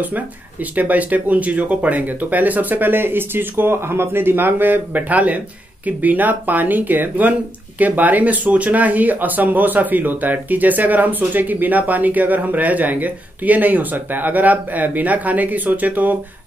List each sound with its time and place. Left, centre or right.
0.0 s speech: right